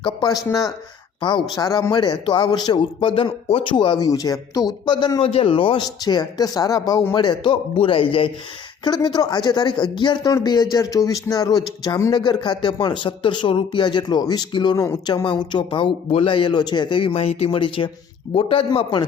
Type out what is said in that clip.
કપાસના ભાવ સારા મળે તો આ વર્ષે ઉત્પાદન ઓછું આવ્યું છે, તો ઉત્પાદનનો જે લોસ છે તે સારા ભાવ મળે તો બુરાઈ જાય. ખેડૂત મિત્રો, આજે તારીખ 11/3/2024ના રોજ જામનગર ખાતે પણ 1700 રૂપિયા જેટલો 20 કિલોનો ઊંચામાં ઊંચો ભાવ બોલાયેલો છે તેવી માહિતી મળી છે. બોટાદમાં પણ.